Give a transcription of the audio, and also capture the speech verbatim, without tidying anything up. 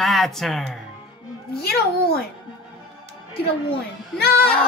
My turn. Get a one. Get a one. No!